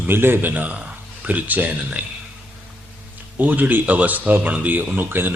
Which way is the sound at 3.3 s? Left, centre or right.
Right.